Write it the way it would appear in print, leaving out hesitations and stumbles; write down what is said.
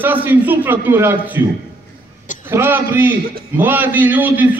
Sasvim suprotnu reakciju. Hrabri mladi ljudi su